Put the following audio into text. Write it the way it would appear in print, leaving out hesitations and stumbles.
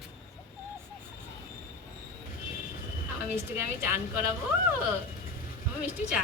আমার মিষ্টিকে আমি চান করাবো, আমার মিষ্টি চান।